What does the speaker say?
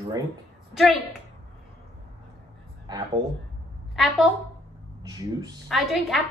Drink. Drink. Apple. Apple. Juice. I drink apple.